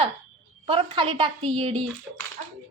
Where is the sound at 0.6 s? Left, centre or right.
Centre.